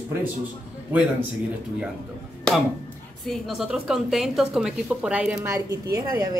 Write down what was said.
Presos puedan seguir estudiando. Ama. Sí, nosotros contentos como equipo por Aire, Mar y Tierra de haber